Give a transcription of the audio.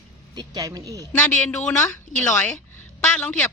ติดใจ๋มันอี้ น่าดีเอ็นดูเนาะ อีหลอย ป้าลองเทียบ